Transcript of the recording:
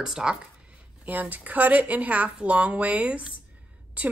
Cardstock and cut it in half long ways to